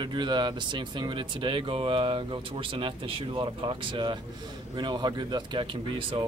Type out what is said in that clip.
Do the same thing we did today, go towards the net and shoot a lot of pucks. We know how good that guy can be, so.